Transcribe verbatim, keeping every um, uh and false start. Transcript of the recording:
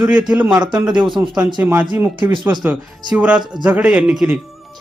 येथील मार्तंड देवसंस्थानचे माजी मुख्य विश्वस्त शिवराज झगडे यांनी केली.